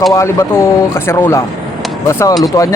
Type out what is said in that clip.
Kawali ba to, kaserola? Basta lutuan niya.